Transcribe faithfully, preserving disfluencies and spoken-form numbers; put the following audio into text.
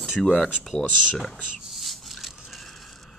two x plus six.